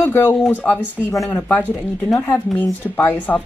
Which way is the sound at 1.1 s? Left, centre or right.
Left.